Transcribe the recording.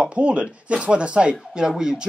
What Paul did. That's why they say, you know, were you